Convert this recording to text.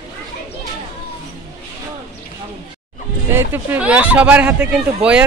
এই তো সবার হাতে কিন্তু বই।